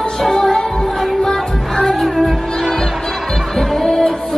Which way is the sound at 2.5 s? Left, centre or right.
Centre.